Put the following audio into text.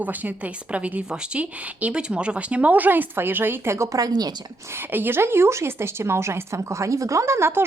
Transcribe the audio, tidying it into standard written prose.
Właśnie tej sprawiedliwości i być może właśnie małżeństwa, jeżeli tego pragniecie. Jeżeli już jesteście małżeństwem, kochani, wygląda na to,